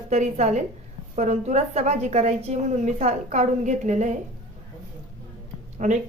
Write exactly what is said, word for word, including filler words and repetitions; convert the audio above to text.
तरी चालेल, परंतु रस्सा भाजी करायची म्हणून मी साल काढून घेतलेलं आहे. आणि एक.